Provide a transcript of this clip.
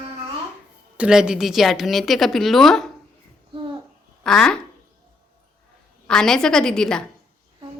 तुला दीदीची आठवण येते का पिल्लू? आ आणायचं का दीदीला?